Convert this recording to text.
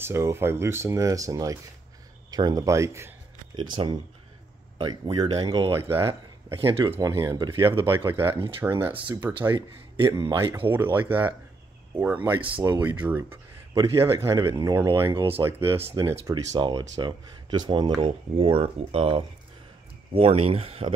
So if I loosen this and like turn the bike at some like weird angle like that, I can't do it with one hand, but if you have the bike like that and you turn that super tight, it might hold it like that, or it might slowly droop. But if you have it kind of at normal angles like this, then it's pretty solid. So just one little warning about.